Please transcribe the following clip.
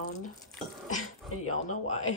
And y'all know why.